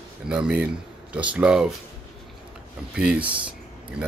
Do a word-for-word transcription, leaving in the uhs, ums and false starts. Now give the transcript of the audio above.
You know what I mean? Just love and peace. You know.